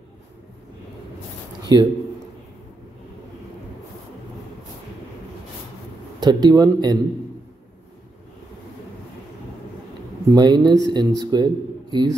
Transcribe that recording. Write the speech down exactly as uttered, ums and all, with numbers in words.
Here thirty-one n minus n square is